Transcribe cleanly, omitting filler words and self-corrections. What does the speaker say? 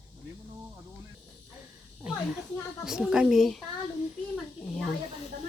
Ayan. Tapos na kami. Ayan.